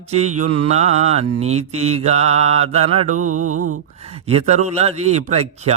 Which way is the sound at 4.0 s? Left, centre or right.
Centre.